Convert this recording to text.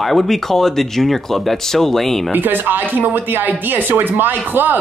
Why would we call it the Junior Club? That's so lame. Because I came up with the idea, so it's my club.